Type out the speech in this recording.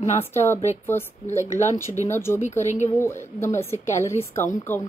नाश्ता, breakfast, like lunch, dinner जो भी करेंगे वो एकदम ऐसे calories count count.